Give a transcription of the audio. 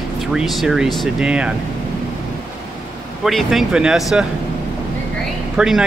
3 Series sedan. What do you think, Vanessa? They're great. Pretty nice.